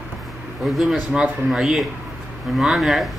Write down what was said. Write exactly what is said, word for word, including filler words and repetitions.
उर्दू में समाअत फरमाइए। फरमान है।